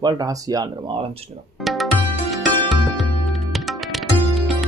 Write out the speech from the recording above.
ராசியா நிறம் ஆரஞ்சு நிறம்.